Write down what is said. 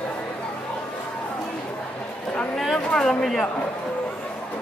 അങ്ങനെ വെള്ളം വരിക.